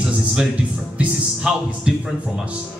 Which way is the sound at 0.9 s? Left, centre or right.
Centre.